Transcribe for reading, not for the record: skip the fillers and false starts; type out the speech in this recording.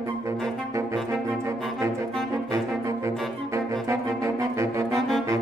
(no speech)